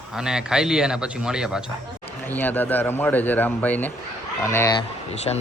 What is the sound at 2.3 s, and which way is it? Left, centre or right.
A man's voice, centre.